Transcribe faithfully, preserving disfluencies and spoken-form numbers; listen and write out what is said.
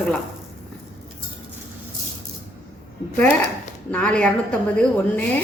இப்போ நாலு இரநூத்தம்பது ஒன்று.